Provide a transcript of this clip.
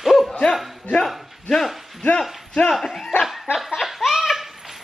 Ooh, jump, jump, jump, jump, jump.